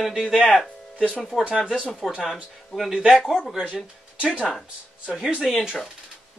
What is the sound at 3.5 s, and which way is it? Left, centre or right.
Speech, centre.